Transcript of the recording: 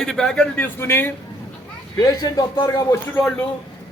5 ప్యాకెట్లు తీసుకుని పేషెంట్ వస్తారు కాబట్టి వచ్చిన వాళ్ళు.